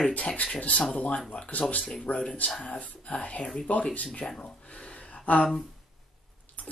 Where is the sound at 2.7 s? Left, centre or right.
Left.